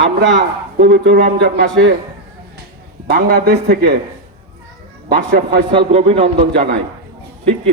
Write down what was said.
আমরা পবিত্র রমজান মাসে বাংলাদেশ থেকে বাদশাহ ফয়সালকে অভিনন্দন জানাই, ঠিক কি?